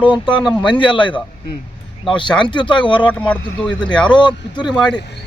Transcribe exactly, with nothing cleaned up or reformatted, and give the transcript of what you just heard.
ಮಾಡುವಂಥ ನಮ್ಮ ಮಂದಿ ಎಲ್ಲ ಇದು. ನಾವು ಶಾಂತಿಯುತವಾಗಿ ಹೋರಾಟ ಮಾಡ್ತಿದ್ದು. ಇದನ್ನ ಯಾರೋ ಪಿತೂರಿ ಮಾಡಿ.